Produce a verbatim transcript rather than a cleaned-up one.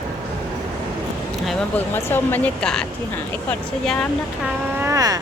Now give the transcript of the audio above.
ให้มาเบิ่งมาชมบรรยากาศที่ห้างไอคอนสยามนะคะ.